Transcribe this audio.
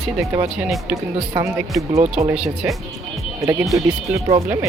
দেখতে পাচ্ছেন একটু কিন্তু একটু গ্লো চলে এসেছে। এটা কিন্তু ডিসপ্লে প্রবলেম।